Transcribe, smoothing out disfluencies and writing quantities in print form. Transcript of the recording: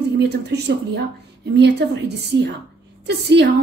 100,000 ما تروحيش تاكليها، 100,000 روحي دسيها دسيها.